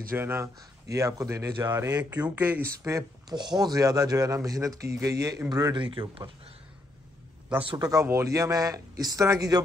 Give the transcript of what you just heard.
जो है ना ये आपको देने जा रहे हैं, क्योंकि इस पे बहुत ज़्यादा जो है ना मेहनत की गई है एम्ब्रॉयडरी के ऊपर। 10 सूटों का वॉल्यूम है। इस तरह की जब।